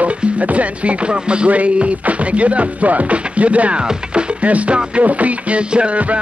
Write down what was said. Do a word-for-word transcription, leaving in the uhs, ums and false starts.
ten feet from my grave. And get up, uh, get down, and stomp your feet and turn around.